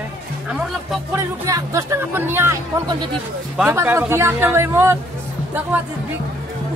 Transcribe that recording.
हमर लोग तो 20 रुपया 10 टका पर निया आए, कोन कोन जति। देखबा दिया के भाई मोर, देखबा।